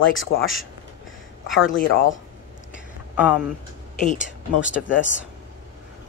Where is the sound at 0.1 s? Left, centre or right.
Left.